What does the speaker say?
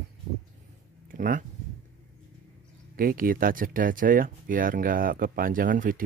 Kena. Oke, kita jeda aja ya, biar nggak kepanjangan video.